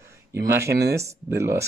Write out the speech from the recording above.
Imágenes de las